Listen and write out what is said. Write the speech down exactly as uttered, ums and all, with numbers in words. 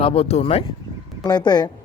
రాబోతూ ఉన్నాయి. అయితే.